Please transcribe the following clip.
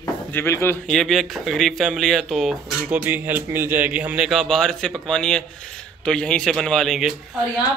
जी बिल्कुल, ये भी एक गरीब फैमिली है तो उनको भी हेल्प मिल जाएगी। हमने कहा बाहर से पकवानी है तो यहीं से बनवा लेंगे। और यहाँ।